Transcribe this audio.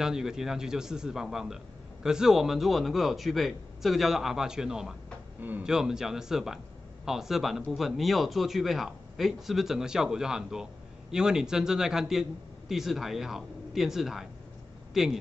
上去一个贴上去就四四方方的。可是我们如果能够有具备这个叫做 Alpha Channel 嘛，就我们讲的色板，好，色板的部分，你有做具备好，哎，是不是整个效果就好很多？因为你真正在看第四台也好，电视台、电影。